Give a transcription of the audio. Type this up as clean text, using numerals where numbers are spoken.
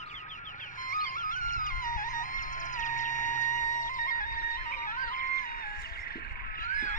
(no speech)